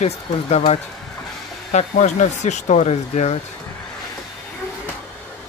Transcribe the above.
Чистку сдавать. Так можно все шторы сделать.